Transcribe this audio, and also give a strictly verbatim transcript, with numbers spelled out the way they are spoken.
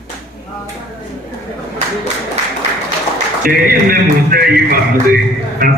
ശരിയല്ലേ മൂസ ഈ പറഞ്ഞത്?